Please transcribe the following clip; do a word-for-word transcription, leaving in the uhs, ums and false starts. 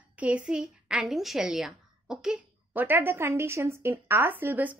K C and in Shalya. Okay, what are the conditions in our syllabus?